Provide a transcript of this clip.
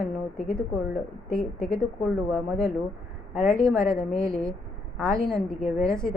ತೆಗೆದುಕೊಳ್ಳುವ ಮೊದಲು ಅರಳಿ ಮರದ ಮೇಲೆ ಹಾಲಿನೊಂದಿಗೆ ಬೆರೆಸಿದ.